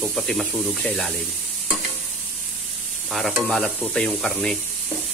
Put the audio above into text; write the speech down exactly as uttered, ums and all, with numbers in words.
Pati masunog sa ilalim. Para kumalat po tayo yung karne.